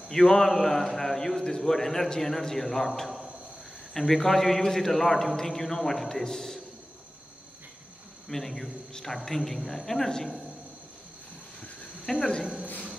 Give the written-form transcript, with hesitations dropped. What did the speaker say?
You all use this word energy, energy a lot. And because you use it a lot, you think you know what it is. Meaning you start thinking, energy, energy.